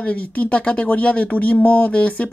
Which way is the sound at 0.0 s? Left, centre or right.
Left.